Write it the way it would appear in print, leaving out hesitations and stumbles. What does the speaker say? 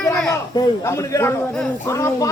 கம்முனு இருக்கிறாங்க. ஆனா.